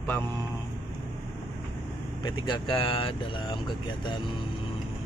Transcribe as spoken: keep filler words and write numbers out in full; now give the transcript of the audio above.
P A M P tiga K dalam kegiatan.